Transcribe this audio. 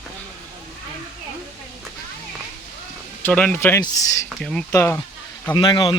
చూడండి ఫ్రెండ్స్, ఎంత అందంగా ఉంది.